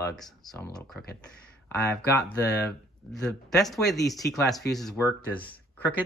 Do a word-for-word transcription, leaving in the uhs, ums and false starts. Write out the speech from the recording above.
Lugs, so I'm a little crooked. I've got the, the best way these T-class fuses worked is crooked.